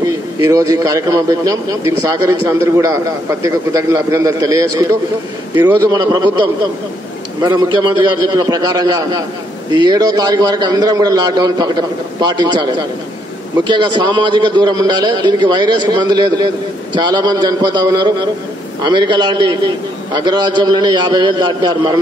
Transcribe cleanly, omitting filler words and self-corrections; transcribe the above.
ఈ రోజు ఈ కార్యక్రమం పెట్టినాం. దీన్ని సహకరించిన అందరూ కూడా ప్రత్యేక కృతజ్ఞతలు, అభినందనలు తెలియజేసుకుంటూ, ఈ రోజు మన ప్రభుత్వం, మన ముఖ్యమంత్రి గారు చెప్పిన ప్రకారంగా ఈ 7వ తారీఖు వరకు అందరం కూడా లాక్డౌన్ పాటించాలి. ముఖ్యంగా సామాజిక దూరం ఉండాలి. దీనికి వైరస్ కు మందు లేదు. చాలా మంది చనిపోతా ఉన్నారు. అమెరికా లాంటి అగ్రరాజ్యంలోనే 50,000 దాటినారు మరణం.